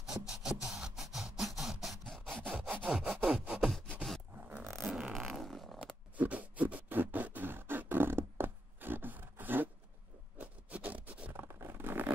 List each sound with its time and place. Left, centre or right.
0.3 s a sound: centre
2.1 s wood: centre
2.5 s sawing: centre
4.8 s fart: centre
6.1 s beatboxing: right
10.3 s a sound: right
11.3 s zipper: right